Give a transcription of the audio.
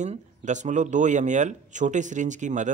3.2 ml छोटे syringe की मदद।